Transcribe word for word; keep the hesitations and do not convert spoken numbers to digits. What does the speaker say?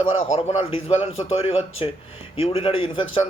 পারে, হরমোনাল ডিসব্যালেন্সও তৈরি হচ্ছে, ইউরিনারি ইনফেকশান।